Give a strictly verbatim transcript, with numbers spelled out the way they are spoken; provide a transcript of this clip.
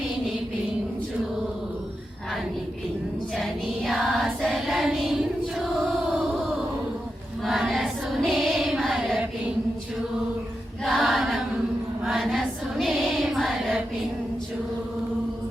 వినిపించు, అనిపించని ఆశలనించు, మనసునే మరపించు, గానం మనసునే మరపించు.